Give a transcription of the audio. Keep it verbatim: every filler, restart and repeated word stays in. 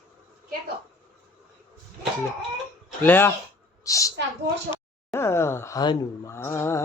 કેતો. લે આ. હનુમાન.